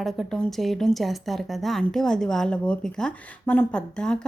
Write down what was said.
అడగటం చేయడం చేస్తారు కదా, అంటే అది వాళ్ళ ఓపిక. మనం పద్దాక.